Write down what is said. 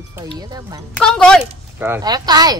Phì á các bạn. Con rồi. Để coi.